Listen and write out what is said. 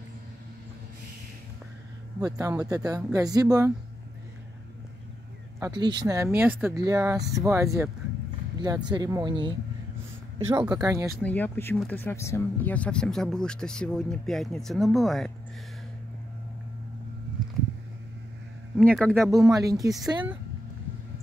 Вот там вот это gazebo. Отличное место для свадеб, для церемоний. Жалко, конечно, я почему-то совсем забыла, что сегодня пятница, но бывает. У меня когда был маленький сын,